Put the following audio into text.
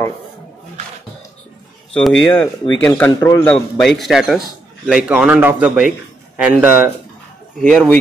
So here we can control the bike status, like on and off the bike, and here we